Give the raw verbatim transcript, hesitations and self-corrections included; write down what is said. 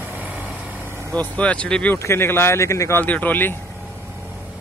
दोस्तों H D भी उठ के निकला है, लेकिन निकाल दी ट्रॉली।